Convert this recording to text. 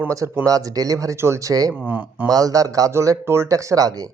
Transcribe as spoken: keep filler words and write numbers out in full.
মাছের পোনা আজ ডেলিভারি চলছে মালদার গাজলের টোল ট্যাক্সের আগে।